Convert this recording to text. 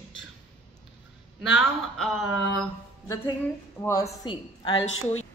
Now, the thing was, see, I'll show you.